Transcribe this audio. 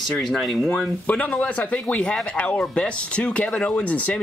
Series 91. But nonetheless, I think we have our best two Kevin Owens and Sami